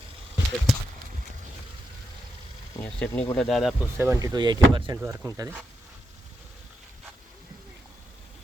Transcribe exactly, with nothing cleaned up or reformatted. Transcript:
ఇక స్టెప్నీ కూడా దాదాపు seventy to eighty percent వరకు ఉంటుంది.